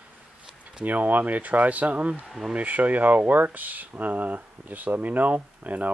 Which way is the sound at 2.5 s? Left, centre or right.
Right.